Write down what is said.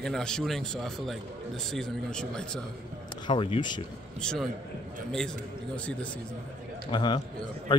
In our shooting, so I feel like this season we're gonna shoot lights out. How are you shooting? I'm shooting amazing. You're gonna see this season. Uh-huh. Yeah. Are